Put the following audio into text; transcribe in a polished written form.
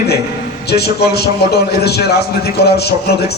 যে সকল সংগঠন এদেশে রাজনীতি করার স্বপ্ন দেখছে।